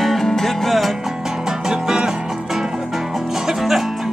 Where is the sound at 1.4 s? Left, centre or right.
Centre.